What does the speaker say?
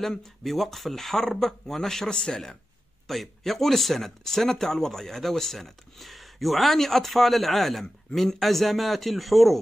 بوقف الحرب ونشر السلام. طيب، يقول السند، السند تاع الوضعية، هذا هو السند. يعاني أطفال العالم من أزمات الحروب.